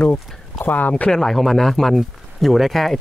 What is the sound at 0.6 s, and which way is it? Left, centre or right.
Speech, left.